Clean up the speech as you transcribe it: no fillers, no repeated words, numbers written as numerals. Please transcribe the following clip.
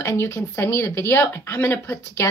And you can send me the video and I'm gonna put together.